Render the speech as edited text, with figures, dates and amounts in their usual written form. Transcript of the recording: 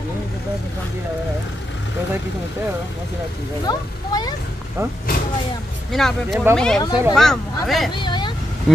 No, no vayas. ¿Ah? No vayamos. Mira, pues por mí, vamos a ver.